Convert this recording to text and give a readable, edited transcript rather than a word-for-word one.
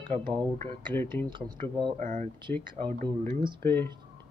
About creating comfortable and chic outdoor living space.